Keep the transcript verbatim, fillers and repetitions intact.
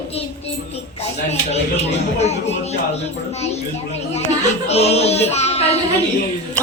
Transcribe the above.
Kalyani.